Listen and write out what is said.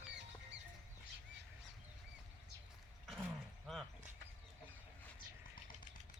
હા.